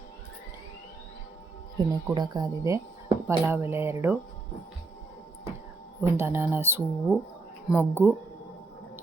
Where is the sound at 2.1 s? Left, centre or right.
Centre.